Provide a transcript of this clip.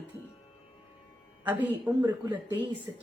थी। अभी उम्र कुल 23।